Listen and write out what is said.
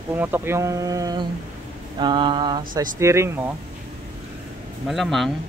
Pumutok yung sa steering mo, malamang.